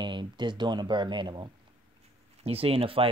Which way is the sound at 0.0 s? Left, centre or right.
Centre.